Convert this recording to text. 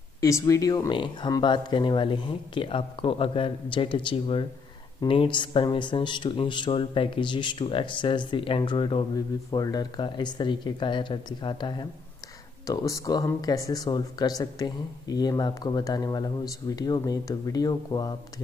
इस वीडियो में हम बात करने वाले हैं कि आपको अगर ZArchiver needs permissions to install packages to access the Android OBB folder का इस तरीके का एरर दिखाता है तो उसको हम कैसे सॉल्व कर सकते हैं, ये मैं आपको बताने वाला हूँ इस वीडियो में। तो वीडियो को आप